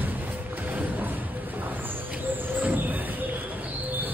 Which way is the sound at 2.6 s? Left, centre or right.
Right.